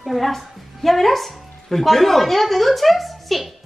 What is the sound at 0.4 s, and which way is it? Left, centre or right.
A woman's voice, centre.